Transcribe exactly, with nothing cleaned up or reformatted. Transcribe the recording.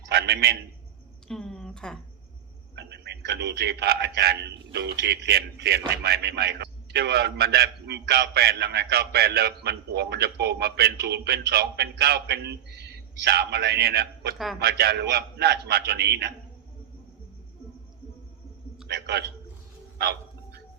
ฝันไม่แม่น อืมค่ะ ฝันไม่แม่นก็ดูที่พระอาจารย์ดูที่เซียนเซียนใหม่ๆใหม่ๆครับที่ว่ามันได้เก้าแปดแล้วไงเก้าแปดแล้วมันหัวมันจะโผล่มาเป็นศูนย์เป็นสองเป็นเก้าเป็นสามอะไรเนี่ยนะ ค่ะ อาจารย์รู้ว่าน่าจะมาตัวนี้นะแต่ก็เอา